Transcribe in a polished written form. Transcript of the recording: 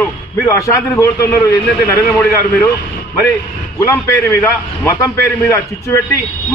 మీరు అశాంతిని కోరుతున్నారు. ఏంటంటే నరేంద్ర మోడీ గారు మీరు మరి కులం పేరు మీద, మతం పేరు మీద చిచ్చు పెట్టి.